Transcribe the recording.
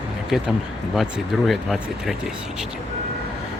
Яке там 22-23 січня.